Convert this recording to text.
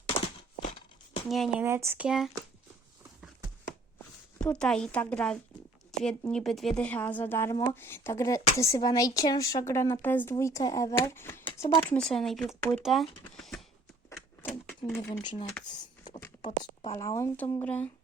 Nie niemieckie. Tutaj ta gra niby dwie dychy, a za darmo. Ta gra to jest chyba najcięższa gra na PS2 ever. Zobaczmy sobie najpierw płytę. To nie wiem, czy nawet podpalałem tą grę.